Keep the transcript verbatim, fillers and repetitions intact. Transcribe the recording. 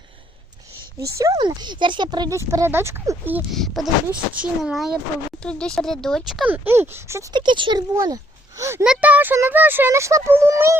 Висіла вона. Зараз я пройдусь по рядочкам і подивлюсь, чи немає полу. Пройдусь по рядочкам. М, що це таке червоне? Наташа, Наташа, я знайшла полуницю.